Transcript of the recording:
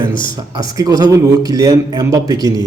আজকে কথা বলবো কিলিয়ান এমবাপ্পেকে নিয়ে।